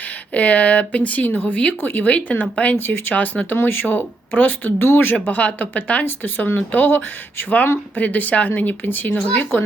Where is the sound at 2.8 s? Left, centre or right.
Left.